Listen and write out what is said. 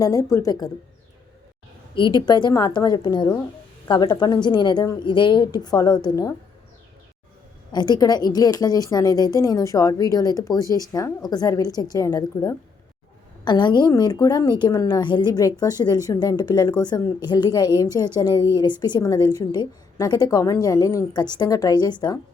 అనేది పులిపెక్కదు. ఈ టిప్ అయితే మా అత్తమ్మ చెప్పినారు కాబట్టి అప్పటి నుంచి నేనైతే ఇదే టిప్ ఫాలో అవుతున్నా. అయితే ఇక్కడ ఇడ్లీ ఎట్లా చేసిన అనేది అయితే నేను షార్ట్ వీడియోలో అయితే పోస్ట్ చేసిన, ఒకసారి వెళ్ళి చెక్ చేయండి అది కూడా. అలాగే మీరు కూడా మీకు ఏమన్నా హెల్దీ బ్రేక్ఫాస్ట్ తెలిసి ఉంటే, అంటే పిల్లల కోసం హెల్దీగా ఏం చేయొచ్చు అనేది రెసిపీస్ ఏమన్నా తెలిసి ఉంటే నాకైతే కామెంట్ చేయండి, నేను ఖచ్చితంగా ట్రై చేస్తాను.